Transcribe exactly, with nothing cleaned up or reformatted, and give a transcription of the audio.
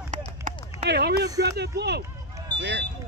Hey, hurry up, grab that ball. Clear.